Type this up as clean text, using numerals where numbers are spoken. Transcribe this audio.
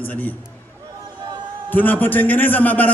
Tanzania. Tunapotengeneza mabarabara.